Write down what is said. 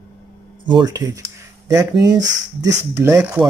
voltage. That means this black wire.